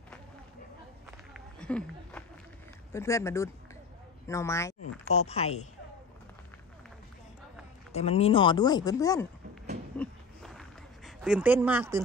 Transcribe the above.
เพื่อนๆมาดู หน่อไม้กอไผ่ แต่มันมีหน่อด้วยเพื่อนๆ ตื่นเต้นมากตื่น